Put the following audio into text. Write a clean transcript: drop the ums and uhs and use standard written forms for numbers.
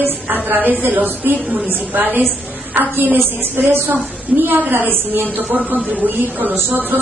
A través de los DIF municipales, a quienes expreso mi agradecimiento por contribuir con nosotros.